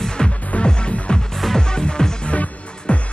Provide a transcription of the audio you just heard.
(no speech)